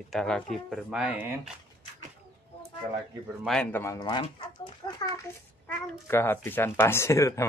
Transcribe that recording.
Kita lagi bermain. Kita lagi bermain, teman-teman. Aku kehabisan. Kehabisan pasir, teman.